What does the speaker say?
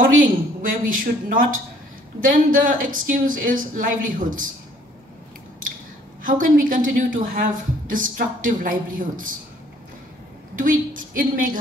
Quarrying where we should not, then the excuse is livelihoods. How can we continue to have destructive livelihoods? Do we in Meghalaya?